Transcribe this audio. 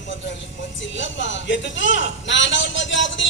ಮದ್ವೆ ಆಗ್ಲಿಕ್ಕೆ ಮನ್ಸಿಲ್ಲಮ್ಮ. ಎತ್ತದು? ನಾನು ಅವನ್ ಮದ್ವೆ ಆಗುದಿಲ್ಲ.